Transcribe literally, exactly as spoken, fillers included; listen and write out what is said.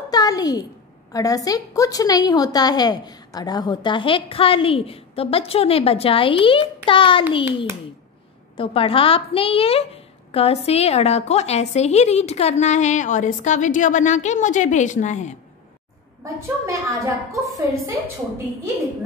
ताली। अड़ा से कुछ नहीं होता है, अड़ा होता है खाली। तो बच्चों ने बजाई ताली। तो पढ़ा आपने ये क से अड़ा को ऐसे ही रीड करना है और इसका वीडियो बना के मुझे भेजना है। बच्चों, मैं आज आपको फिर से छोटी ई लिखना।